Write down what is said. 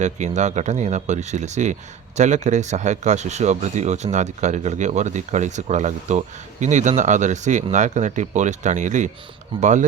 ಇಲಾಖೆಯಿಂದ ಘಟನೆಯನ್ನು ಪರಿಶೀಲಿಸಿ ಚಳ್ಳಕೆರೆ ಸಹಾಯಕ ಶಿಶು ಅಭಿವೃದ್ಧಿ ಯೋಜನಾಧಿಕಾರಿಗಳಿಗೆ ವರದಿ ಕಳುಹಿಸಿಕೊಡಲಾಗಿತ್ತು. ಇನ್ನು ಇದನ್ನು ಆಧರಿಸಿ ನಾಯಕನಹಟ್ಟಿ ಪೊಲೀಸ್ ಠಾಣೆಯಲ್ಲಿ ಬಾಲ್ಯ.